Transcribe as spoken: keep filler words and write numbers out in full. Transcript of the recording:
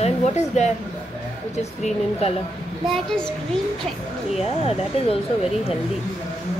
And what is there which is green in color? That is green chutney. Yeah, that is also very healthy.